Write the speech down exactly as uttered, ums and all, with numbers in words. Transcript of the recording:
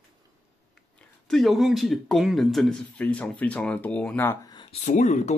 这遥控器的功能真的是非常非常的多，那所有的功。